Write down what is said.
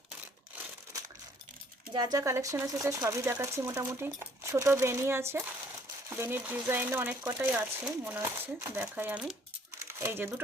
যা যা কালেকশন এসেছে সবই দেখাচ্ছি মোটামুটি। ছোট বেনি আছে, বেনির ডিজাইনও অনেক কটাই আছে মনে হচ্ছে, দেখাই আমি। এই যে দুটো।